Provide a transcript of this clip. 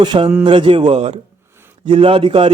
रोशन रजेवर. जिल्हाधिकारी.